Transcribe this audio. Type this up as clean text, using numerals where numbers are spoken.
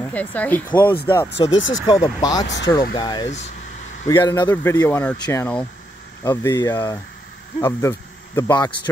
Okay, sorry. He closed up. So this is called a box turtle, guys. We got another video on our channel of the box turtle.